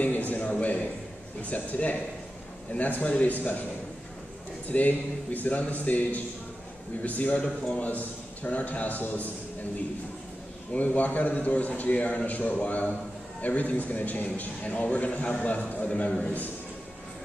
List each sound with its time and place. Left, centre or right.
0.0 s a sound: left
1.5 s a man's voice: left
4.6 s a man's voice: left
7.3 s a man's voice: centre
7.8 s a man's voice: left
10.7 s a man's voice: left